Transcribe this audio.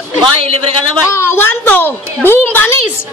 Bay, libre ka na, bay. Oh, 1-2. Boom, panis.